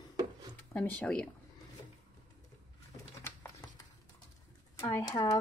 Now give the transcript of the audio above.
Let me show you. I have